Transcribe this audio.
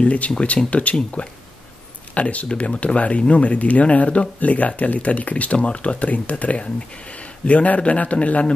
1505. Adesso dobbiamo trovare i numeri di Leonardo legati all'età di Cristo morto a 33 anni. Leonardo è nato nell'anno